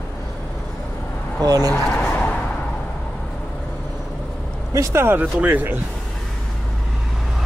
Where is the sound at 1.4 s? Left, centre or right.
Right.